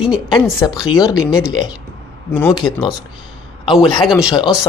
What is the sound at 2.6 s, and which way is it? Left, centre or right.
Speech, centre.